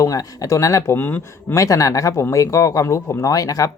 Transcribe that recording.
งอ่ะไอ้ตัวนั้นแหละผมไม่ถนัดนะครับ ผมเองก็ความรู้ผมน้อยนะครับ